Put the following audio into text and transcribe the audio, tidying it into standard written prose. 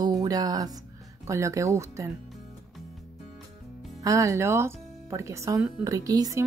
Verduras, con lo que gusten. Háganlos porque son riquísimos.